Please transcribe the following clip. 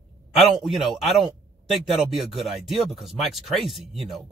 I don't think that'll be a good idea because Mike's crazy. You know,